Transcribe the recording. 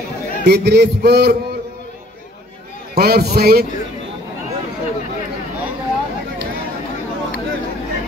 इदरीसपुर और शहीद।